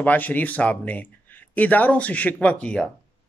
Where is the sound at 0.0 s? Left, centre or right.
Left.